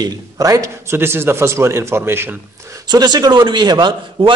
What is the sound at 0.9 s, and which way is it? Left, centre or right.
A man's voice, right.